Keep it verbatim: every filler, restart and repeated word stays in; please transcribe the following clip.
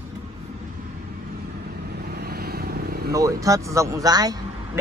Nội thất rộng rãi.